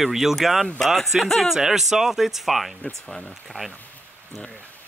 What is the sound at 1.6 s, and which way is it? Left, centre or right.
Speech, centre.